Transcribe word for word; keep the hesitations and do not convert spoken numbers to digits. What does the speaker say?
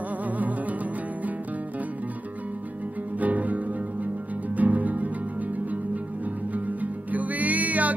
Llovía.